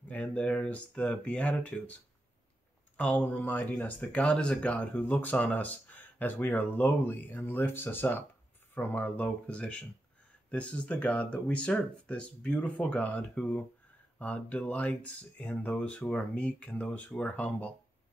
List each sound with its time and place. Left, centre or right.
0.1 s speech: left
3.0 s speech: left